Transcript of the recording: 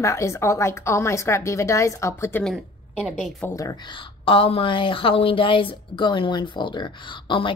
About is all my Scrapdiva dies, I'll put them in a big folder. All my Halloween dies go in one folder. All my